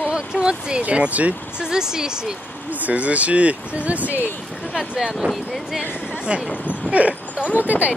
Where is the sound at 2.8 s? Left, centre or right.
Right.